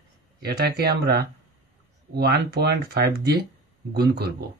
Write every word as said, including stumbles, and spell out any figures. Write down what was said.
এটাকে আমরা one point five দিয়ে গুণ করব।